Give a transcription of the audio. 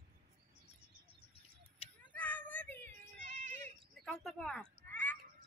निकलता।